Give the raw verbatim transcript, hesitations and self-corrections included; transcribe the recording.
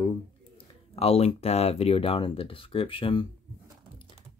I'll link that video down in the description.